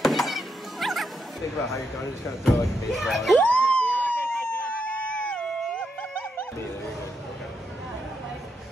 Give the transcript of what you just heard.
Think about how you're throwing, just kind of throw like a baseball.